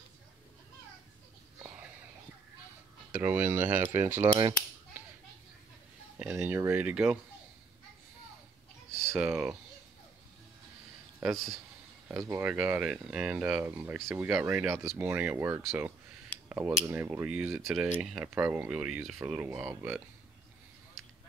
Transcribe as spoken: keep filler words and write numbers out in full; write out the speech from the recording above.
Throw in the half inch line, and then you're ready to go. So that's, that's why I got it. And um, like I said, we got rained out this morning at work, so I wasn't able to use it today. I probably won't be able to use it for a little while, but.